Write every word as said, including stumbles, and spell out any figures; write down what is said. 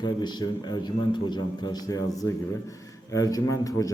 Kardeşlerim, Ercüment Hocam karşıda yazdığı gibi Ercüment Hocam.